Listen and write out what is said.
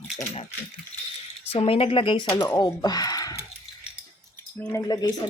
Open natin. So, may naglagay sa loob. May naglagay sa